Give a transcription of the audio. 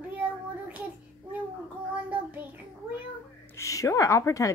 Be a little kid and you will go on the big wheel? Sure, I'll pretend to